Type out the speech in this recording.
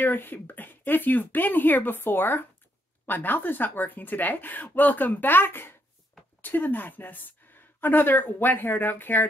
If you've been here before, my mouth is not working today. Welcome back to the madness. Another Wet Hair Don't Care.